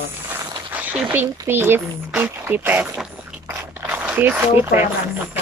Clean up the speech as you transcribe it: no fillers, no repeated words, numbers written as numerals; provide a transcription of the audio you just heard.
Shipping fee is 50 pesos. 50 pesos.